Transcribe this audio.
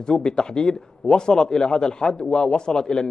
بالتحديد وصلت إلى هذا الحد ووصلت إلى.